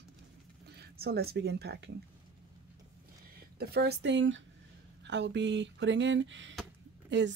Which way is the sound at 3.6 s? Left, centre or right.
Right.